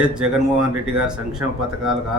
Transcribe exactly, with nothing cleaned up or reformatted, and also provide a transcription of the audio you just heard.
జగన్మోహన్ రెడ్డి గారి సంక్షేమ పథకాలు.